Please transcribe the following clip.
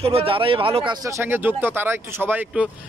করবো যারা এই ভালো কাজটার সঙ্গে যুক্ত তারা একটু সবাই একটু।